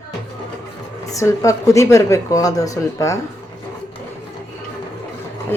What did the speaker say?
ಸ್ವಲ್ಪ ಕುದಿ ಬರಬೇಕು ಅದು ಸ್ವಲ್ಪ.